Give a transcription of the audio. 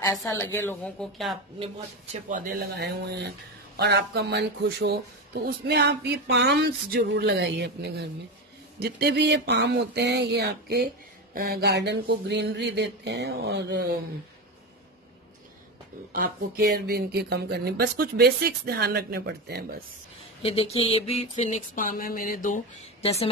ऐसा लगे लोगों को कि आपने बहुत अच्छे पौधे लगाए हुए हैं और आपका मन खुश हो, तो उसमें आप ये पाम्स जरूर लगाइए अपने घर में। जितने भी ये पाम होते हैं ये आपके गार्डन को ग्रीनरी देते हैं और आपको केयर भी इनकी कम करनी, बस कुछ बेसिक्स ध्यान रखने पड़ते हैं बस। ये देखिए, ये भी फिनिक्स पाम है मेरे दो, जैसे।